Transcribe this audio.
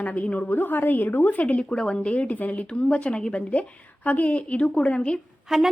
ನಾವಿಲ್ಲಿ ನೋಡ್ಬೋದು. ಹಾರದ ಎರಡೂ ಸೈಡಲ್ಲಿ ಕೂಡ ಒಂದೇ ಡಿಸೈನಲ್ಲಿ ತುಂಬ ಚೆನ್ನಾಗಿ ಬಂದಿದೆ. ಹಾಗೆ ಇದು ಕೂಡ ನಮಗೆ 11.